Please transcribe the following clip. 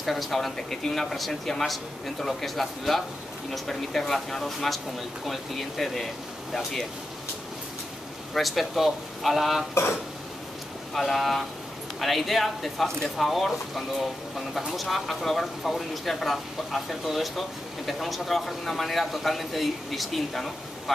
Este restaurante, que tiene una presencia más dentro de lo que es la ciudad y nos permite relacionarnos más con el cliente de a pie. Respecto a la idea de Fagor, cuando empezamos a colaborar con Fagor Industrial para hacer todo esto, empezamos a trabajar de una manera totalmente distinta, ¿no?